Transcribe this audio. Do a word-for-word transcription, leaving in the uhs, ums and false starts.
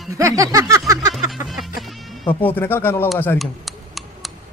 ഇപ്പൊ പോത്തിനെ കറക്കാനുള്ള അവകാശമായിരിക്കും.